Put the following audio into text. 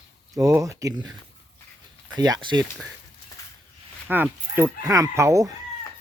โอ้กิน ขยะเศษ ห้ามจุดห้ามเผา